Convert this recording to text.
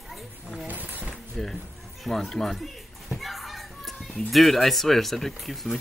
Here. Come on, come on. Dude, I swear, Cedric keeps making.